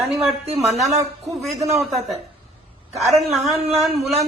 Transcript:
आणि वाटते, मनाला खूप वेदना होतात आहे, कारण लहान लहान मुलां.